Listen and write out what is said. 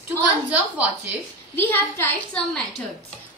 To conserve water, we have tried some methods.